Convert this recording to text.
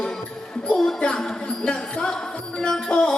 กูจะนั่งซักนั่งปอ